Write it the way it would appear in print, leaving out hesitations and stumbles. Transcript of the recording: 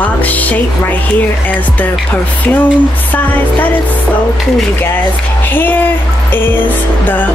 Box shape right here as the perfume size. That is so cool, you guys. Here is the